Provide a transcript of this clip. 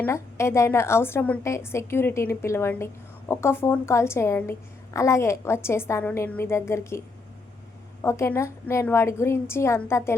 ఏదైనా అవసరం ఉంటే సెక్యూరిటీని పిలవండి, ఒక్క ఫోన్ కాల్ చేయండి. అలాగే వచ్చేస్తాను నేను మీ దగ్గరికి. ఓకేనా? నేను వాడి గురించి అంతా.